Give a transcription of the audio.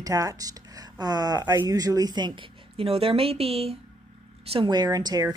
Detached. I usually think, you know, there may be some wear and tear.